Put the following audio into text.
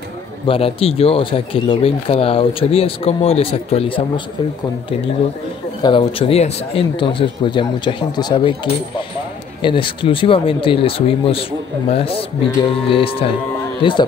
baratillo, o sea que lo ven cada 8 días, como les actualizamos el contenido cada 8 días. Entonces pues ya mucha gente sabe que en exclusivamente les subimos más videos de esta.